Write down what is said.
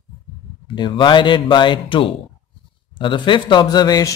divided by 2. Now the fifth observation.